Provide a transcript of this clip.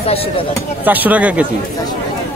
400 টাকা কেজি।